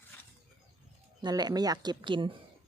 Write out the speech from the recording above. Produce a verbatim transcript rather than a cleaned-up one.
นั่นแหละไม่อยากเก็บกิน